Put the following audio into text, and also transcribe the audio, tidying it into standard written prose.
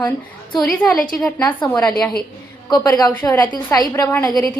चोरी झाल्याची घटना समोर आली आहे. कोपरगाव शहरातील साईप्रभा नगर येथील.